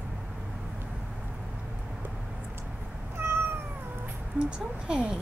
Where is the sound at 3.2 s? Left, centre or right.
Right.